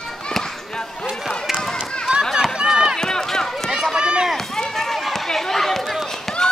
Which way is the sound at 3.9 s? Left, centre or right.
Right.